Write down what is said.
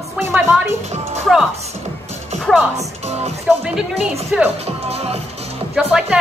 Swinging my body, cross, cross. Still bending your knees too. Just like that.